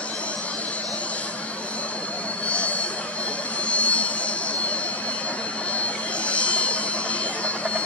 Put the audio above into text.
(no speech)